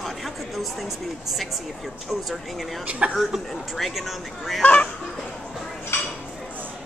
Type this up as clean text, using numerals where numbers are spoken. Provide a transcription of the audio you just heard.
How could those things be sexy if your toes are hanging out and hurting and dragging on the ground?